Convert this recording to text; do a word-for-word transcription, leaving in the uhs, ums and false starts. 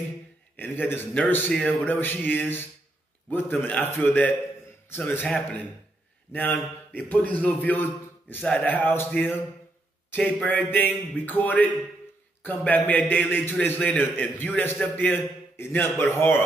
And they got this nurse here, whatever she is, with them, and I feel that something's happening. Now, they put these little videos inside the house there, tape everything, record it, come back maybe a day later, two days later, and view that stuff there. It's nothing but horror.